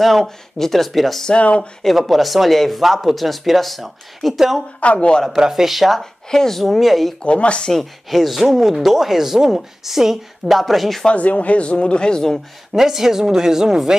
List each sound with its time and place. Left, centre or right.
0.0 s speech: centre
1.4 s speech: left
1.8 s speech: centre
4.7 s speech: left
5.3 s speech: centre
5.9 s speech: centre
7.2 s speech: left
7.7 s speech: centre
11.1 s speech: left; by 12.4 s centre
12.7 s speech: centre